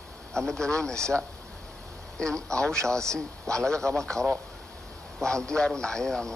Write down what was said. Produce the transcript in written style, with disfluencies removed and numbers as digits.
Ama dareemaysa in hawshaasi wax laga qaban karo, waxaan diyaar u nahay inaanu.